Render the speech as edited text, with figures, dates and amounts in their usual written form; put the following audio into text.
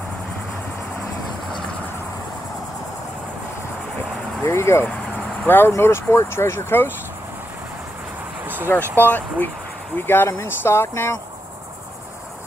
There you go. Broward Motorsport, Treasure Coast. This is our spot. We got them in stock now.